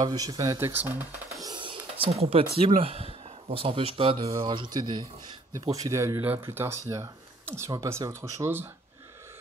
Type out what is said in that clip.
De chez Fanatec sont compatibles. Bon, ça n'empêche pas de rajouter des profilés à là plus tard si on veut passer à autre chose.